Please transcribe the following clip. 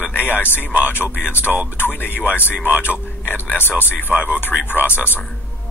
An AIC module be installed between a UIC module and an SLC 503 processor?